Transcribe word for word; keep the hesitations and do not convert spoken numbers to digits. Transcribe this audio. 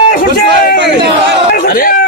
अरे।